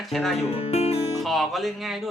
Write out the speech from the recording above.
ใช้ได้อยู่ คอก็เล่นง่ายด้วย